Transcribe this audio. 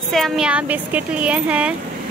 से हम यहाँ बिस्किट लिए हैं।